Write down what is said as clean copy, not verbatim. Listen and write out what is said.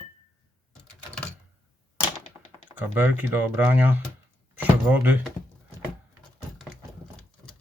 Kabelki do obrania, przewody.